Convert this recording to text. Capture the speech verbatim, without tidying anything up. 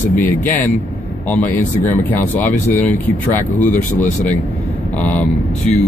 Me again on my Instagram account. So obviously they don't even keep track of who they're soliciting, um, to.